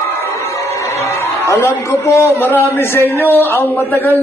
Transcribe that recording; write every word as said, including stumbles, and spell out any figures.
Alam ko po, marami sa inyo ang matagal.